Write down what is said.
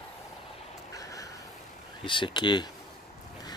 Esse aqui.